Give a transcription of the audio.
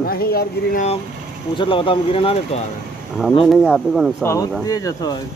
नहीं यार गिरी ना, पूछत लगा हम गिरे ना ले तो आ। हमें नहीं, आप ही को नुकसान होगा। बहुत तेज है।